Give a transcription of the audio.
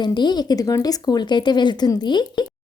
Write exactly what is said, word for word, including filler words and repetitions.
అండి. ఇక ఇదిగోండి స్కూల్కి అయితే వెళ్తుంది.